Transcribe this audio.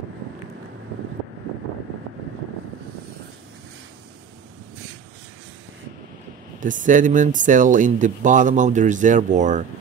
The sediment settle in the bottom of the reservoir.